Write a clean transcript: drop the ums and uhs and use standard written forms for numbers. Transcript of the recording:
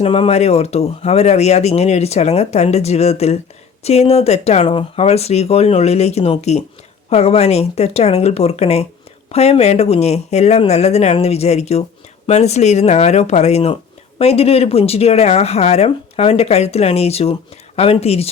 അച്ഛനമ്മമാരെ ഓർത്തു. അവരറിയാതെ ഇങ്ങനെയൊരു ചടങ്ങ് തന്റെ ജീവിതത്തിൽ ചെയ്യുന്നത് തെറ്റാണോ? അവൾ ശ്രീകോവിലിനുള്ളിലേക്ക് നോക്കി. ഭഗവാനെ, തെറ്റാണെങ്കിൽ പൊറുക്കണേ. ഭയം വേണ്ട കുഞ്ഞെ, എല്ലാം നല്ലതിനാണെന്ന് വിചാരിക്കൂ. മനസ്സിലിരുന്ന് ആരോ പറയുന്നു. മൈഥിലി ഒരു പുഞ്ചിരിയോടെ ആ ഹാരം അവന്റെ കഴുത്തിൽ അണിയിച്ചു. അവൻ തിരിച്ചു.